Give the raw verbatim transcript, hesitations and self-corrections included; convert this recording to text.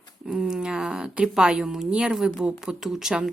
Тріпай йому нерви, бо по тучам.